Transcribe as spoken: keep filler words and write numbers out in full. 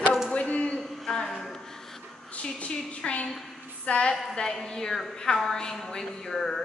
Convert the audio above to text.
A wooden um, choo-choo train set that you're powering with your.